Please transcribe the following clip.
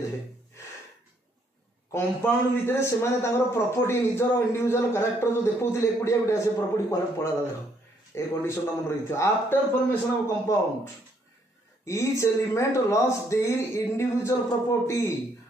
Compound ଭିତରେ ସେମାନେ ତାଙ୍କର ପ୍ରପର୍ଟି, ନିଜର ଇଣ୍ଡିଭିଜୁଆଲ କ୍ୟାରେକ୍ଟର ଯୋଉ ଦେଖାଉଥିଲେ ଏକୁଟିଆ ଏକୁଟିଆ, ସେ ପ୍ରପର୍ଟି କୁଆଡ଼େ ପଳେଇଲା ଦେଖ। ଏ କଣ୍ଡିସନଟା ମନେ ରହିଥିବ। After formation of compound, each element lost their individual property.